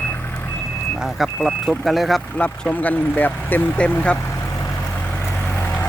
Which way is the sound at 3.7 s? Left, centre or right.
Left.